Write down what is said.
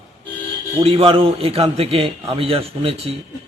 পরিবারও এখান থেকে আমি যা শুনেছি।